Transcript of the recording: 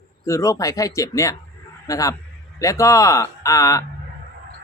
คือโรคภัยไข้เจ็บเนี่ย นะครับ แล้วก็